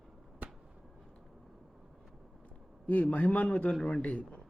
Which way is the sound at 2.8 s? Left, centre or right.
Left.